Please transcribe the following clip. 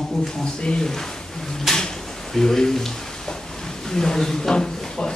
Franco-français. A priori, oui. Le résultat,